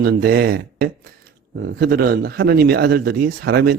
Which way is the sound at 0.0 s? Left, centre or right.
Right.